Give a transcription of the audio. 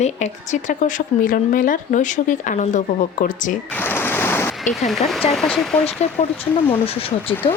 এক চিত্রাকর্ষক মিলন মেলার নৈসর্গিক আনন্দ উপভোগ করছে। এখানকার চারপাশের পরিষ্কার পরিচ্ছন্ন মনুষ্য সজ্জিত।